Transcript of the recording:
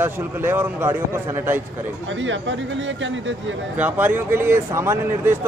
शुल्क ले और उन गाड़ियों को सैनिटाइज करे। अभी व्यापारियों के लिए क्या निर्देश दिए गए? व्यापारियों के लिए सामान्य निर्देश तो।